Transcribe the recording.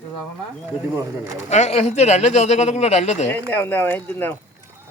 ডালে দে, ওদের কতগুলো ডালে দে। এই নাও নাও, এই নাও।